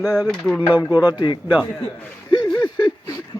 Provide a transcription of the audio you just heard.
দুর্নাম করা ঠিক না।